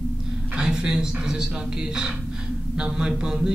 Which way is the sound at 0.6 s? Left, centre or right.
Centre.